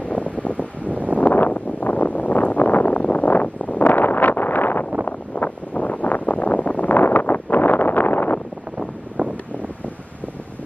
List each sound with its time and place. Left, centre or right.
0.1 s wind: left
0.6 s wind: right
1.1 s a sound: left
5.0 s wind noise: left